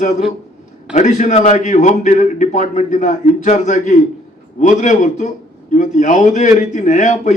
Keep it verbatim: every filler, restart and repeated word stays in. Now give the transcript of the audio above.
ಆದರು ಅಡಿಷನಲ್ ಆಗಿ home ಡಿಪಾರ್ಟ್ಮೆಂಟಿನ incharge ಆಗಿ ಹೋದ್ರೆ ಹೊರತು ಇವತ್ತು ಯಾವುದೇ ರೀತಿ ನಯಾ.